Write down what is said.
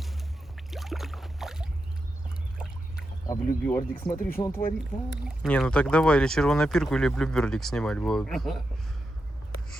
А блюбердик, смотри, что он творит. А. Не, ну так давай или червонопірку, или блюбердик снимать, бо.